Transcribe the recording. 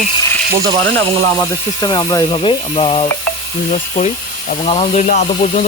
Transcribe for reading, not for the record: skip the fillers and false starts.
বলতে পারেন। এবং আমাদের সিস্টেমে আমরা এইভাবে আমরা বিজনেস করি এবং আলহামদুলিল্লাহ আদৌ পর্যন্ত।